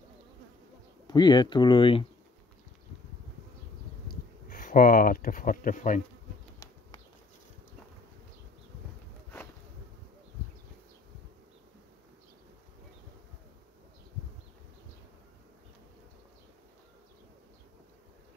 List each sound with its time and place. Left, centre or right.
1.0 s speech: centre
4.1 s speech: left